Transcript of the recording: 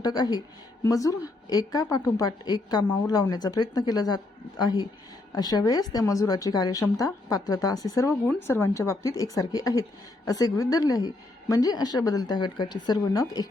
घटक आहे. मजूर एका पाठोपाठ एक कामावर लावण्याचा प्रयत्न केला जात आहे. अशा वेळेस त्या मजुराची कार्यक्षमता, पात्रता असे सर्व गुण सर्वांच्या बाबतीत एकसारखे आहेत असे गृहीत धरले आहे. म्हणजे अशा बदलत्या घटकाचे सर्व नग.